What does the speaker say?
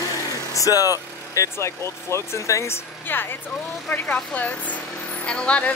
So it's like old floats and things? Yeah, it's old Mardi Gras floats and a lot of